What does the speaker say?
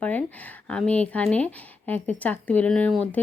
পারেন। আমি এখানে একটা চাকতি বেলুনের মধ্যে।